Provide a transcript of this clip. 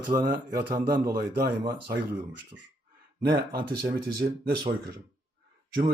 Yaratandan dolayı daima saygı duyulmuştur. Ne antisemitizm ne soykırım. Cumhur